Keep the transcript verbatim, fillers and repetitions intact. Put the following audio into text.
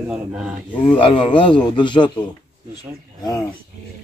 U Anvar emas, u Dilshod u. Dilshod? Ha.